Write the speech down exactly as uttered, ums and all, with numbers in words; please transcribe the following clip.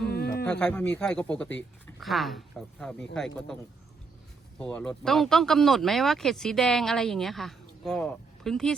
ครับถ้าใครไม่มีไข้ก็ปกติ ค่ะ ครับถ้ามีไข้ก็ต้องโทรรถมา ต้องต้องกำหนดไหมว่าเขตสีแดงอะไรอย่างเงี้ยค่ะ ก็ พื้นที่